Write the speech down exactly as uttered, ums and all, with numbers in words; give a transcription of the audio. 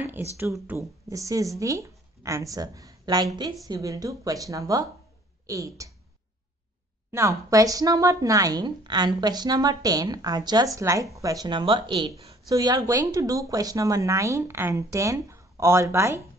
Is to two. This is the answer. Like this you will do question number eight. Now question number nine and question number ten are just like question number eight. So you are going to do question number nine and ten all by